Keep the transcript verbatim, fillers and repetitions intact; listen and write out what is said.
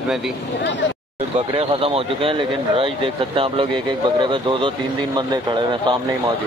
में थी। बकरे ख़त्म हो चुके हैं, लेकिन रश देख सकते हैं आप लोग, एक एक बकरे पे दो दो तीन तीन बंदे खड़े हुए हैं सामने ही मौजूद।